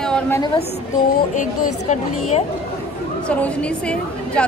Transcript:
और मैंने बस एक दो स्कर्ट ली है सरोजनी से।